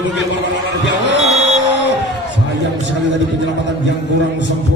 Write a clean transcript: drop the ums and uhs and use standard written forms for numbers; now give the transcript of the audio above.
Sayang sekali tadi penyelamatan yang kurang sempurna.